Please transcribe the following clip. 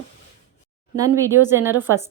ನನ್ನ ವೀಡಿಯೋಸ್ ಏನಾದ್ರು ಫಸ್ಟ್.